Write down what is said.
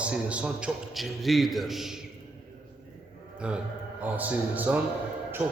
Asi insan çok cimridir. Evet, asi insan çok.